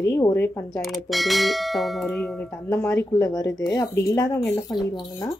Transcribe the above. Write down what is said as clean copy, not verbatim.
ஒரே பஞ்சாயத்து, ஒரே டவுன், ஒரே யூனிட் அந்த மாதிரிக்குள்ளே வருது. அப்படி இல்லாதவங்க என்ன பண்ணிடுவாங்கன்னா,